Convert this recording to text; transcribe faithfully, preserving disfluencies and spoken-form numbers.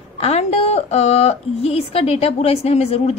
And uh, ये इसका data पूरा इसने हमें जरूर।